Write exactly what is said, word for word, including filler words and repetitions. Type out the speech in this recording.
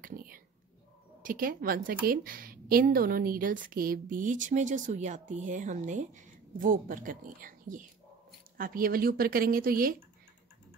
रखनी है, ठीक है। Once again in दोनों नीडल्स के बीच में जो सुई आती है हमने वो ऊपर करनी है। ये आप ये वाली ऊपर करेंगे तो ये।